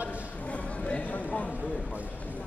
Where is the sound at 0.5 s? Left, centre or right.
Left.